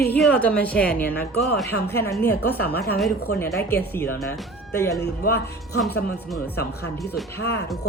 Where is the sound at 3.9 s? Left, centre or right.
Centre.